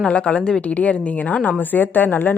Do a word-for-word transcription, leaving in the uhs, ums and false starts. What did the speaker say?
நல்லா கலந்து விட்டுக்கிட்டே இருந்தீங்கன்னா நம்ம சேர்த்த நல்ல.